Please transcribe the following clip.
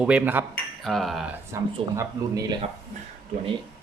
เวฟนะครับ ซัมซุงครับรุ่นนี้เลยครับ ตัวนี้